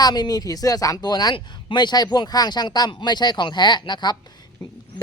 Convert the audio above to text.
ถ้าไม่มีผีเสื้อ 3 ตัวนั้น ไม่ใช่พ่วงข้างช่างตั้มไม่ใช่ของแท้นะครับ